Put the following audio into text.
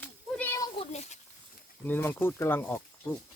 ผู้ดีมังคุดนี่ นี่มังคุดกำลังออกลูก